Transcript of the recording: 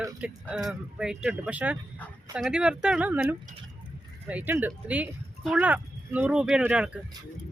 Rate ഉണ്ട്. പക്ഷേ സംഗതി വെർത്താണ്, എന്നാലും റേറ്റ് ഉണ്ട്. ഇത്തിരി കൂടുതലാണ്, 100 രൂപയാണ് ഒരാൾക്ക്.